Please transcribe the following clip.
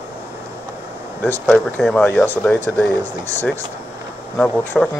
This paper came out yesterday. Today is the 6th. Noble Trucking.